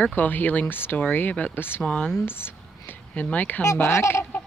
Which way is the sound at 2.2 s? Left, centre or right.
Left.